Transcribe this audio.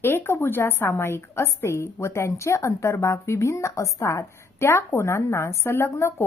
एकभुजा सामायिक असते व त्यांचे अंतर्भाग विभिन्न असतात, त्या कोनांना संलग्न कोन.